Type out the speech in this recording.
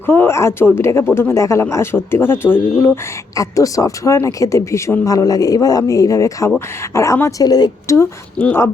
আর চর্বিটাকে প্রথমে দেখালাম। আর সত্যি কথা চর্বিগুলো এত সফট হয় না, খেতে ভীষণ ভালো লাগে। এবার আমি এইভাবে খাবো। আর আমার ছেলের একটু।